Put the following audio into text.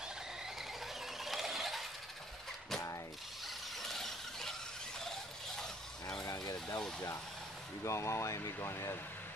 Nice. Now we're going to get a double jump. You going one way and me going the other.